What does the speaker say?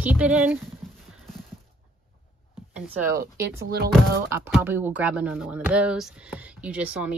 Keep it in. And so it's a little low. I probably will grab another one of those. You just saw me